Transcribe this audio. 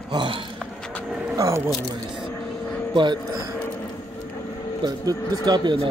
Oh, well waste. But this got to be